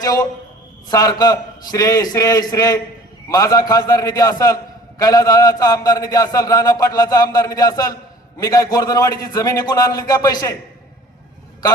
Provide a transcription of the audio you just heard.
हो? सारखं श्रेय श्रेय श्रेय. माझा खासदार निधी असल, कैलासदादाचा आमदार निधी असल, राणा पाटलाचा आमदार निधी असल, मी काय गोवर्धनवाडीची जमीन विकून आणली का पैसे? का?